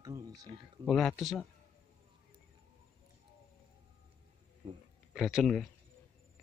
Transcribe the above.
Oleh atus, Pak. Beracun ya.